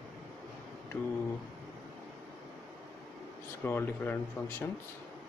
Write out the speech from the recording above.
to scroll different functions.